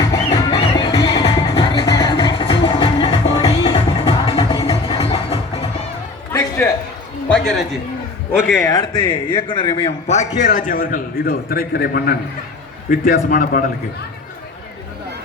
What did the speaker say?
Next Bhagyaraj. Okay, அடுத்து இயக்குனர் இமயம் பாக்கியராஜ் அவர்கள். இதோ திரைக்கதை மன்னன், வித்தியாசமான பாடலுக்கு.